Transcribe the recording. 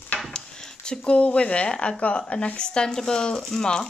To go with it, I got an extendable mop.